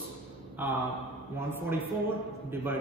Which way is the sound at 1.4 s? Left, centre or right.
Centre.